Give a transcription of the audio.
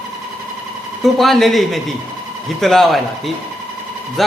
टूप आणलेली मी ती इथं लावायला ती.